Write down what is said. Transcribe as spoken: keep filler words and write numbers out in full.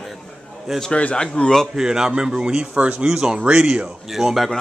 Yeah, it's crazy. I grew up here, and I remember when he first, when he was on radio, Yeah. going back when